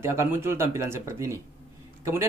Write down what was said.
Nanti akan muncul tampilan seperti ini. Kemudian